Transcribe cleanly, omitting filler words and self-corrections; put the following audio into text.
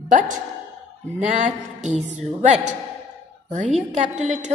But Nat is wet. Why a capital letter?